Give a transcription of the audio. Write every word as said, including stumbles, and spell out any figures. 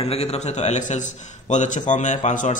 Thunder की तरफ से तो एलेक्स हेल्स बहुत अच्छे फॉर्म में है, पाँच सौ।